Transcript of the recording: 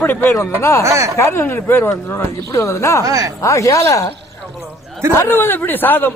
எப்படி பேர் வந்ததுன்னா, கர்ணன் பேர் வந்ததுன்னா எப்படி வந்ததுன்னா, ஆகையால 60 பிடி சாதம்.